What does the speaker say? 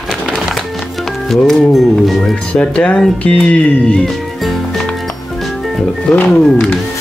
Oh, it's a donkey. Oh.